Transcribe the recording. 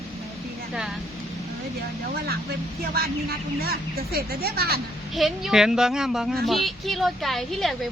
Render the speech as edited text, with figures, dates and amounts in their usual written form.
หลายปีแล้ว จ้ะ เออเดี๋ยววันหลังไปเที่ยวบ้านพี่นัทคุณเด้อจะเสร็จแล้วได้บ้านอ่ะ เห็นอยู่ เห็นบ่งามบ่งามบ่ ขี่รถไก่ที่แหลกไป